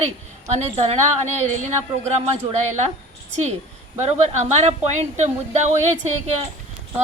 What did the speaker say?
અને ધરણા અને રેલીના પ્રોગ્રામમાં જોડાયેલા છીએ, બરોબર. અમારા પોઈન્ટ મુદ્દાઓ એ છે કે